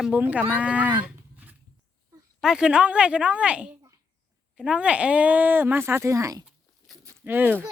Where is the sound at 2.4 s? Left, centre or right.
Centre; by 6.4 s right.